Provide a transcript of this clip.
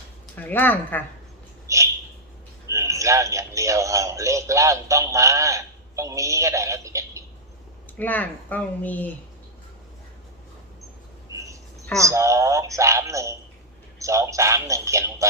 ค่ะล่างค่ะ ล่างอย่างเดียวเอาเลขล่างต้องมา ต้องมีก็ได้แล้วถึงจะ ล่างต้องมี ค่ะ 231 231เขียนลงไป